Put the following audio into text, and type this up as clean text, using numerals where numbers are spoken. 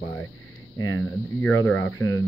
Buy. And your other option